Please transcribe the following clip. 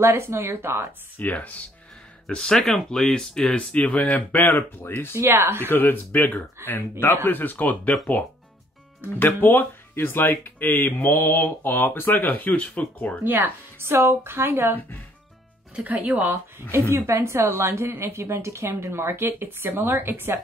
Let us know your thoughts. Yes. The second place is even a better place. Yeah. Because it's bigger. And that place is called Depot. Depot is like a mall of, it's like a huge food court. Yeah. So kind of, to cut you off, if you've been to London and if you've been to Camden Market, it's similar, except